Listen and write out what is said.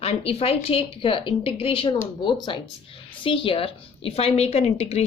And if I take integration on both sides, see here, if I make an integration